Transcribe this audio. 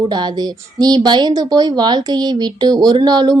கூடாது. நீ பயந்து போய் வாழ்க்கையை விட்டு ஒரு நாளும்.